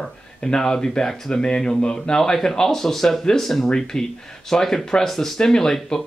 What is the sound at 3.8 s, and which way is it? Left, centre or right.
Speech, centre.